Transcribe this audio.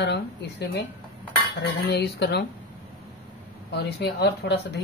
रहा हूँ, इसलिए मैं हरा धनिया यूज़ कर रहा हूँ। और इसमें और थोड़ा सा दही।